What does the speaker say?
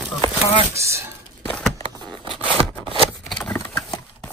Or box.